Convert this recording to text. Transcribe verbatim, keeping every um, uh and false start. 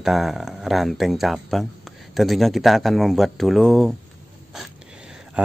Kita ranting cabang. Tentunya kita akan membuat dulu.